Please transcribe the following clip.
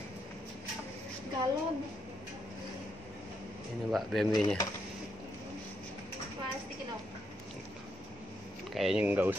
Galon. Ini Mbak BMW-nya. Plastik dong. Kayaknya nggak usah.